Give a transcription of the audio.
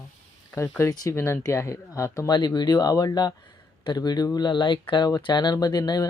कळकळीची विनंती आहे. तुम्हाला व्हिडिओ आवडला तर व्हिडिओला लाईक करा व चॅनलमध्ये नवीन.